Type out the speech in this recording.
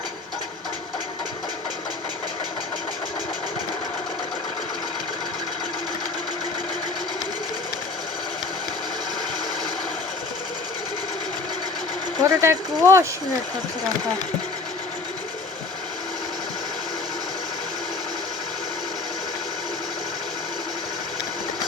Kurde, głośne to trochę.